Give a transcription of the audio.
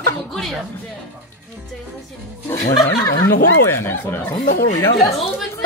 でもゴリラってめっちゃ優しいんです。お前何のフォローやねん、それ。そんなフォローいらんわ。動物。